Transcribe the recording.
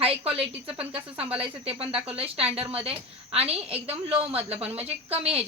हाय क्वालिटीचं पण कसं सांभाळायचं ते पण दाखवलंय स्टँडर्डमध्ये आणि एकदम लो मधलं पण, म्हणजे कमी.